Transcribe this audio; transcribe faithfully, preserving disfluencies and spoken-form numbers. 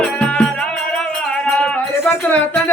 భార్య భర్తలు.